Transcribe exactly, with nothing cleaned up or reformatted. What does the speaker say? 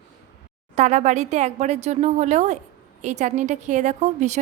তারা বাড়িতে একবারের জন্য হলেও এই চাটনিটা খেয়ে দেখো, ভীষণ।